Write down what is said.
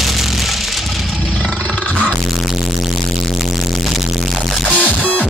(no speech)